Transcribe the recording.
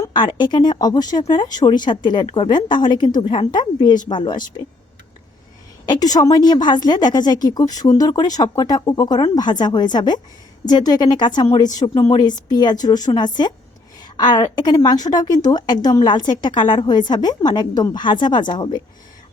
আর এখানে অবশ্যই আপনারা সরিষার তেল অ্যাড করবেন, তাহলে কিন্তু ঘ্রাণটা বেশ ভালো আসবে। একটু সময় নিয়ে ভাজলে দেখা যায় কি খুব সুন্দর করে সবকটা উপকরণ ভাজা হয়ে যাবে। যেহেতু এখানে কাঁচা মরিচ, শুকনো মরিচ, পেঁয়াজ, রসুন আছে। আর এখানে মাংসটাও কিন্তু একদম লালচে একটা কালার হয়ে যাবে, মানে একদম ভাজা ভাজা হবে।